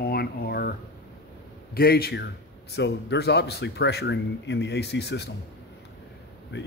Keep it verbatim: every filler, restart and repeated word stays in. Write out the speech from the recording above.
On our gauge here. So there's obviously pressure in, in the A C system. The